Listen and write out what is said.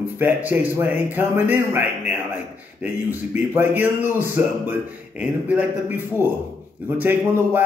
Fat checks ain't coming in right now like they used to be. Probably getting a little something, but ain't gonna be like that before. It's gonna take them a little while.